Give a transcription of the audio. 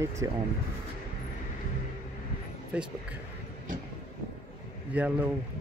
On Facebook. Yellow.